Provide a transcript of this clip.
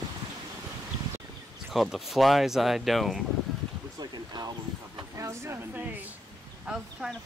It's called the Fly's Eye Dome. Looks like an album cover from the I was gonna 70s. say, I was trying to.